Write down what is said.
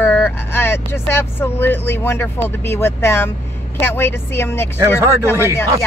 Just absolutely wonderful to be with them. Can't wait to see them next year. It was hard to leave.